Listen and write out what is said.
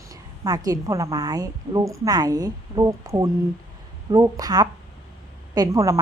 มากินผลไม้ ลูกไหน ลูกพุน ลูกพลับ เป็นผลไม้